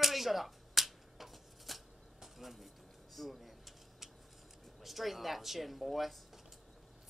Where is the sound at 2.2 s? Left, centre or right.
Centre.